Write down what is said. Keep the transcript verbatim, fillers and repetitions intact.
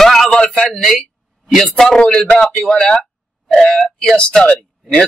بعض الفن يضطر للباقي ولا يستغني. يعني.